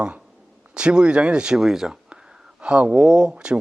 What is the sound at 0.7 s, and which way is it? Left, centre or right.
Speech, centre.